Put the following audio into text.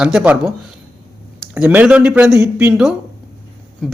জানতে পারবো যে মেরুদণ্ডী প্রাণীদের হৃৎপিণ্ড।